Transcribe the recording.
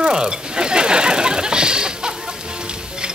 Up.